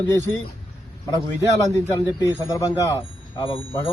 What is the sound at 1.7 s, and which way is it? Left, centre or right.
Speech, centre.